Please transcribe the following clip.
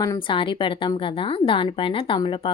మనం సారీ పెడతాం కదా, దానిపైన తమలపాకు.